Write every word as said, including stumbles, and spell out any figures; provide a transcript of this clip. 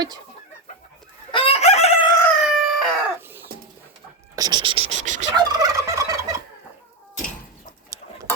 Кш-кш-кш-кш-кш.